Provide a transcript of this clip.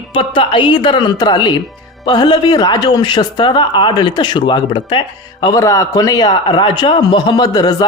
25ರ ನಂತರ ಅಲ್ಲಿ ಪಹ್ಲವಿ ರಾಜವಂಶಸ್ಥರ ಆಡಳಿತ ಶುರುವಾಗಿಬಿಡುತ್ತೆ. ಅವರ ಕೊನೆಯ ರಾಜ ಮೊಹಮ್ಮದ್ ರಜಾ.